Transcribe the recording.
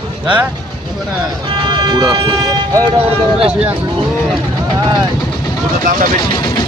হ্যাঁ। পুরাপুরি। দামটা বেশি।